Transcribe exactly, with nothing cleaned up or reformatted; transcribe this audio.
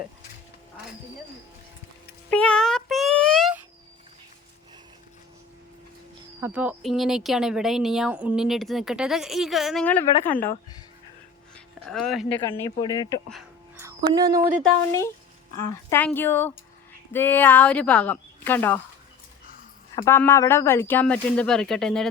പ്യാപ്പി. അപ്പോൾ ഇങ്ങനെയൊക്കെയാണ് ഇവിടെ. ഇനി ഞാൻ ഉണ്ണിന്റെ അടുത്ത് നിൽക്കട്ടെ. ഇത് ഈ നിങ്ങൾ ഇവിടെ കണ്ടോ? എന്റെ കണ്ണി പൊടി കേട്ടോ. ഉണ്ണി ഒന്ന് ഊതിത്താ ഉണ്ണി. ആ, thank you. ഇതേ ആ ഒരു ഭാഗം കണ്ടോ? അപ്പം അമ്മ അവിടെ വലിക്കാൻ പറ്റുന്നത് പെറുക്കട്ടെ. എന്നിട്ട്.